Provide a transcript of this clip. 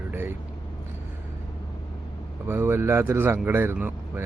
അപ്പോൾ അത് വല്ലാത്തൊരു സങ്കടമായിരുന്നു. അപ്പോൾ